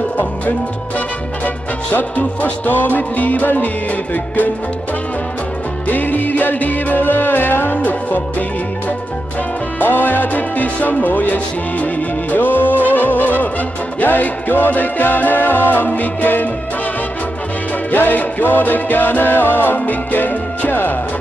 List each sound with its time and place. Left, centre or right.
2.0 s music: left
5.9 s music: left
7.7 s music: left
17.9 s music: left